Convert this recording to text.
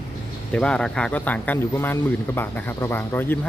แต่ว่าราคาก็ต่างกันอยู่ประมาณหมื่นกว่าบาทนะครับ ระหว่าง 125